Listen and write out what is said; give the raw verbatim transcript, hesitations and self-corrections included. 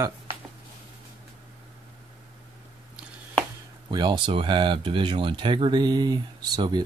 We also have Divisional Integrity, Soviet.